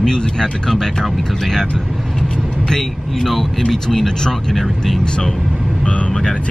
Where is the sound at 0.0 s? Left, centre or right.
Centre.